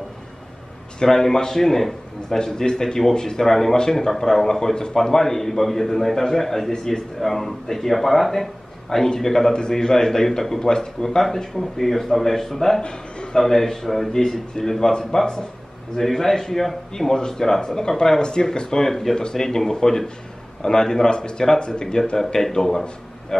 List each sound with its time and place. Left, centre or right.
1.0 s a man's voice: centre
2.2 s a man's voice: left
4.9 s a man's voice: centre
7.2 s a man's voice: centre
9.5 s a man's voice: left
11.8 s a man's voice: centre
14.1 s a man's voice: centre
22.1 s a man's voice: centre